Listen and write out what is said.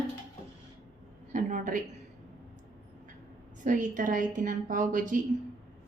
ನೋಡ್ರಿ. ಸೊ ಈ ಥರ ಐತಿ ನನ್ನ ಪಾವ್ ಬಜ್ಜಿ.